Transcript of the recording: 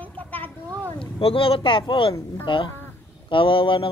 Kita dun. Huwag mo ako tapon. Ha? Kawawa naman.